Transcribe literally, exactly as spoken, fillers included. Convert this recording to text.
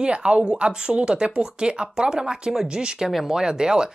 Algo absoluto, até porque a própria Makima diz que a memória dela